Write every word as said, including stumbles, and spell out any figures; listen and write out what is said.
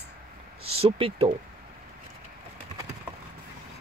Subito.